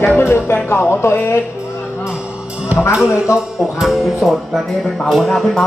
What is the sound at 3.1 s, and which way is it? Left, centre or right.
Speech, left.